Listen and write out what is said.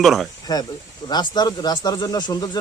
হয়। হ্যাঁ, রাস্তার জন্য সৌন্দর্য।